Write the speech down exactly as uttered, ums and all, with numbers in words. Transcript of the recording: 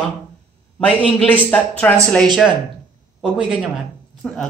May English translation. Huwag mo iganyan, man.